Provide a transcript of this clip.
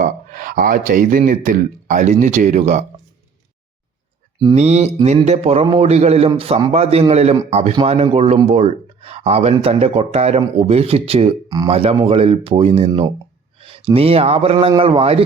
ആ ചൈതന്യത്തിൽ അലിഞ്ഞു ചേരുക. നീ നിന്റെ പുറമോടികളിലും സമ്പാദ്യങ്ങളിലും അഭിമാനം കൊള്ളുമ്പോൾ അവൻ തന്റെ കൊട്ടാരം ഉപേക്ഷിച്ച് മലമുകളിൽ പോയി നിന്നു. നീ ആഭരണങ്ങൾ വാരി.